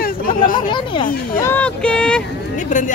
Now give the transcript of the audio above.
Mbak Mariani ya? Iya. Oke. Ini berhenti.